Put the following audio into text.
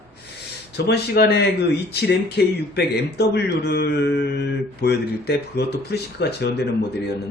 저번 시간에 그 27MK600MW를 보여드릴 때 그것도 FreeSync가 지원되는 모델이었는데.